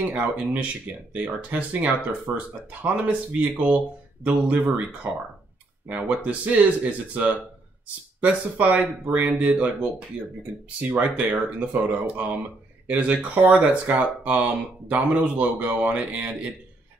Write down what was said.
Out in Michigan. They are testing out their first autonomous vehicle delivery car. Now, what this is, is it's a specified branded, like, well, you can see right there in the photo. It is a car that's got Domino's logo on it, and it